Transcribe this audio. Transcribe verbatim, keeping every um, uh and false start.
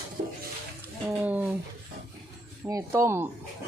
อืม นี่ต้ม